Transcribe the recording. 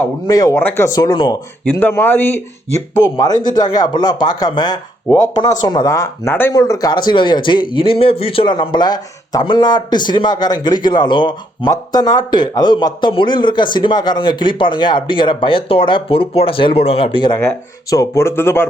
உண்மையை உரைக்க சொல்லணும். இந்த மாதிரி இப்போ மறைந்துட்டாங்க அப்படிலாம் பார்க்காம ஓப்பனாக சொன்னதான் நடைமுறையில் இருக்க அரசியல்வாதியை வச்சு இனிமே ஃபியூச்சரில் நம்மளை தமிழ்நாட்டு சினிமாக்காரன் கிழிக்கிறாலும் மற்ற நாட்டு, அதாவது மற்ற மொழியில் இருக்க சினிமாக்காரங்க கிழிப்பானுங்க அப்படிங்கிற பயத்தோட பொறுப்போட செயல்படுவாங்க அப்படிங்கிறாங்க. ஸோ பொறுத்தது.